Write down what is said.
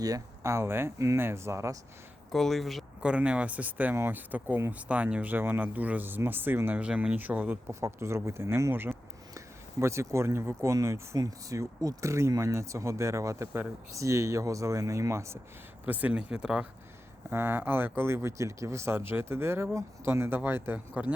Є, але не зараз, коли вже коренева система ось в такому стані, вже вона дуже масивна, вже ми нічого тут по факту зробити не можемо. Бо ці корні виконують функцію утримання цього дерева тепер всієї його зеленої маси при сильних вітрах. Але коли ви тільки висаджуєте дерево, то не давайте корням.